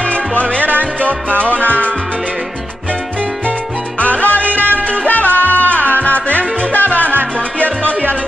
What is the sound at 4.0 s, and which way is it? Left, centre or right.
Salsa music, left.